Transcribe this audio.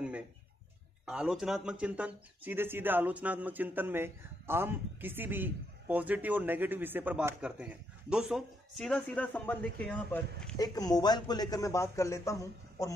में आलोचनात्मक चिंतन, सीधे सीधे आलोचनात्मक चिंतन में हम किसी भी पॉजिटिव और नेगेटिव विषय पर बात करते हैं। दोस्तों सीधा सीधा संबंध देखिए, यहाँ पर एक मोबाइल को लेकर मैं बात कर लेता हूं और।